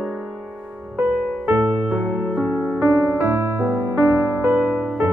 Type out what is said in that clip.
(no speech)